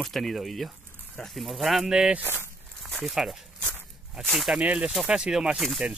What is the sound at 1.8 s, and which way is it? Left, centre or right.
Speech, centre.